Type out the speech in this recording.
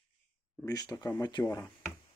Більш така матьора.